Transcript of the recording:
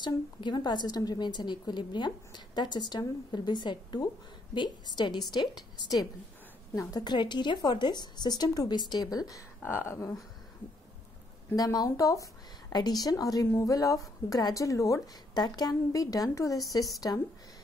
Given power system remains in equilibrium, that system will be said to be steady state stable. Now the criteria for this system to be stable, the amount of addition or removal of gradual load that can be done to the system.